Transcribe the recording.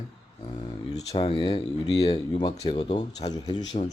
유리창에 유리의 유막 제거도 자주 해주시면.